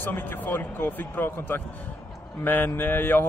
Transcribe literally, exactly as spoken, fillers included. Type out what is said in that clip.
Så mycket folk och fick bra kontakt. Men jag